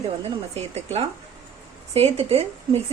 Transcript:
இதை வந்து நம்ம சேர்த்துக்கலாம். சேர்த்துட்டு மிக்ஸி.